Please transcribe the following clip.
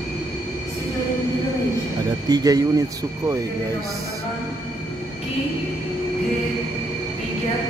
Ada 3 unit Sukhoi, guys. Q G 3.